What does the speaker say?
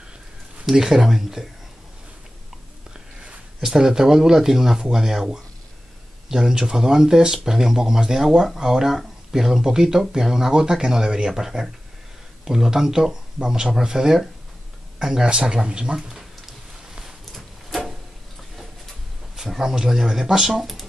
Ligeramente. Esta electroválvula tiene una fuga de agua. Ya lo he enchufado antes, perdí un poco más de agua, ahora pierdo un poquito, pierdo una gota que no debería perder. Por lo tanto, vamos a proceder a engrasar la misma. Cerramos la llave de paso.